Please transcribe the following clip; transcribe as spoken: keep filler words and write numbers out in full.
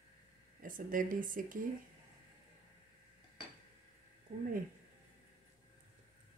Essa delícia aqui. Comer.